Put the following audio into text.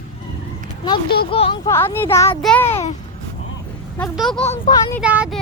Nagdugo ang paa ni Dade. Nagdugo ang paa ni Dade.